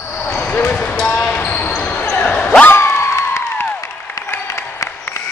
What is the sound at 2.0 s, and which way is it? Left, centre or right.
Basketball bounce, centre.